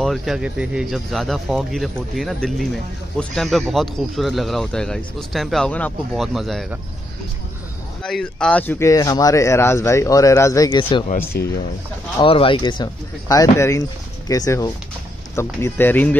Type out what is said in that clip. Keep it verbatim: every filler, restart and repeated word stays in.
और क्या कहते हैं, जब ज़्यादा फॉग ही होती है ना दिल्ली में, उस टाइम पे बहुत खूबसूरत लग रहा होता है गाइस। उस टाइम पे आओगे ना आपको बहुत मज़ा आएगा। गाइस आ चुके हैं हमारे एराज भाई। और एराज भाई कैसे हो? बस ठीक है भाई। और भाई कैसे हो? हाय तहरीन कैसे हो? तो ये तहरीन भी।